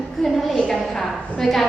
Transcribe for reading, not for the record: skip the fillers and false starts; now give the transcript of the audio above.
คลื่นทะเลกันค่ะ โดยการ